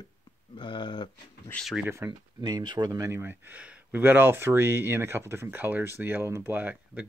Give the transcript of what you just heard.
There's three different names for them anyway. We've got all three in a couple different colors, the yellow and the black. The